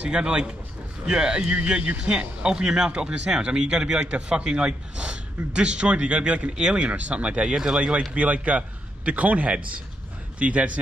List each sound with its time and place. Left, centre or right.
0.0 s a man's voice: centre